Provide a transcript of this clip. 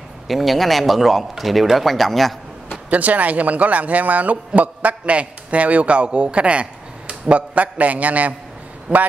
Những anh em bận rộn thì điều rất quan trọng nha. Trên xe này thì mình có làm thêm nút bật tắt đèn theo yêu cầu của khách hàng. Bật tắt đèn nha anh em.